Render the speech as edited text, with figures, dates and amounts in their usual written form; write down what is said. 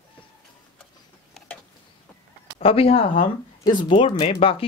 अब यहाँ हम इस बोर्ड में बाकी